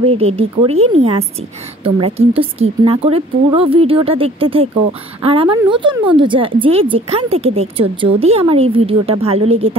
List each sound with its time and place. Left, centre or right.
0.0 s speech: right